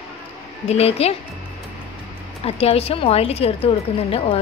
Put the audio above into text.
ഇതിലേക്ക് അത്യാവശ്യം ഓയിൽ ചേർത്ത് കൊടുക്കുന്നുണ്ട്.